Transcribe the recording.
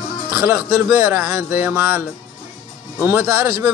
تخلقت البارح انت يا معلم وما تعرفش.